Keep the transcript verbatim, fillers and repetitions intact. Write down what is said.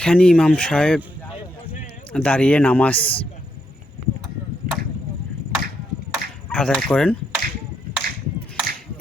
এখানে ইমাম সাহেব দাঁড়িয়ে নামাজ আদায় করেন।